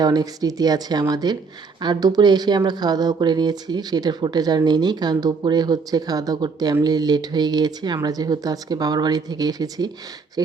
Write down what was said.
অনেক স্মৃতি আছে আমাদের। আর দুপুরে এসে আমরা খাওয়া দাওয়া করে নিয়েছি, সেটার ফুটেজ আর নেইনি, কারণ দুপুরে হচ্ছে খাওয়া দাওয়া করতে এমনি লেট হয়ে গিয়েছে। আমরা যেহেতু আজকে বাবার বাড়ি থেকে এসেছি,